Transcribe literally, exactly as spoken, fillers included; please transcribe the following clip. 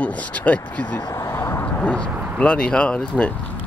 Straight, because it's, it's bloody hard, isn't it?